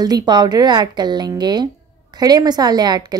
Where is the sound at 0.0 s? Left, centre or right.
Centre.